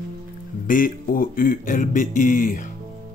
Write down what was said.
Boulbi.